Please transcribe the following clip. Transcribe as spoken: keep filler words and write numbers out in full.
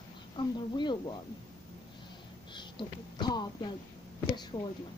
I'm the real one. Stupid cop that destroyed my